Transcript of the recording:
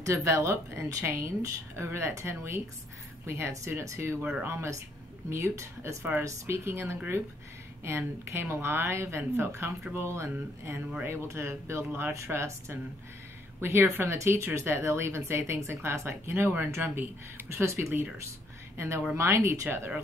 Develop and change over that 10 weeks. We had students who were almost mute as far as speaking in the group and came alive and felt comfortable and were able to build a lot of trust. And we hear from the teachers that they'll even say things in class like, you know, we're in Drumbeat, we're supposed to be leaders. And they'll remind each other.